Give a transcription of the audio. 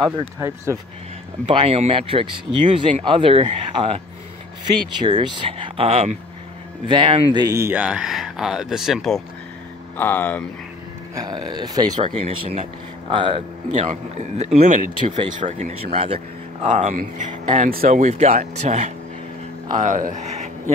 Other types of biometrics using other features than the simple face recognition that, limited to face recognition rather. And so we've got,